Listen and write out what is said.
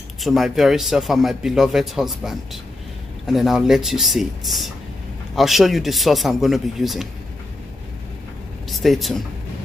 To my very self and my beloved husband. And then I'll let you see it. I'll show you the sauce I'm going to be using. Stay tuned.